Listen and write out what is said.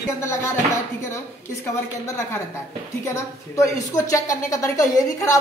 के अंदर लगा रहता है, ठीक है ना, इस कवर के अंदर रखा रहता है, ठीक है ना। तो इसको चेक करने का तरीका ये भी खराब।